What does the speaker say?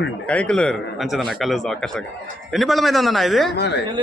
కైకలూరు. మంచిదన్న, కలుద్దాం ఆకర్షక. ఎన్ని పళ్ళ మీద ఉందన్న ఇది?